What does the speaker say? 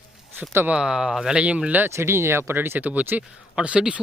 சுத்தமாக விலையும் இல்லை, செடியும் ஏற்பட்டடி செத்து போச்சு. ஆனால் செடி.